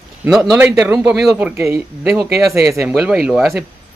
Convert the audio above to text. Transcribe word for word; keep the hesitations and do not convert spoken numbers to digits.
No, no la interrumpo, amigos, porque dejo que ella se desenvuelva y lo hace.